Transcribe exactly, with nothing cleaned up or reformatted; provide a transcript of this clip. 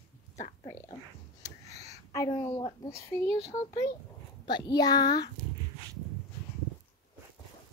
That video. I don't know what this video is about, but yeah.